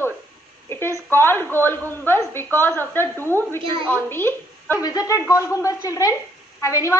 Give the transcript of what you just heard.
It is called Gol Gumbaz because of the dome which is on the. Have you visited Gol Gumbaz, children? Have anyone?